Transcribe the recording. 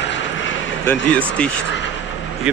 Denn die ist dicht. Hier